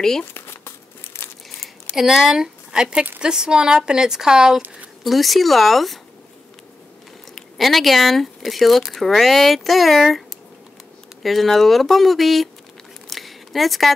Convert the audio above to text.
And then I picked this one up, and it's called Lucy Love. And again, if you look right there, there's another little bumblebee. And it's got